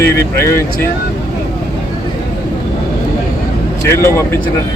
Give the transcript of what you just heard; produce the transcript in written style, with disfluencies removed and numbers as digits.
ప్రయోగించి జైల్లో పంపించిన.